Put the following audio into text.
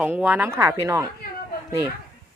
ของงัวนำค่ะพี่น้อง นี่